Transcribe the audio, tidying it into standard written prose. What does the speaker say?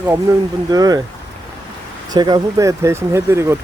없는 분들 제가 후배 대신 해드리고.